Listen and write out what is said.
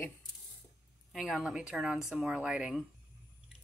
Hang on, let me turn on some more lighting.